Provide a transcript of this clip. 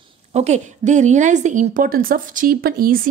Okay, they realized the importance of cheap and easy.